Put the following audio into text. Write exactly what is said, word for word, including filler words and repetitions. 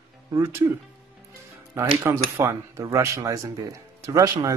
root two. Now here comes the fun, the rationalizing bit. To rationalize